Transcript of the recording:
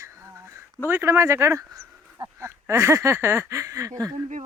बघू इकडं माझ्याकडं. इथून बी.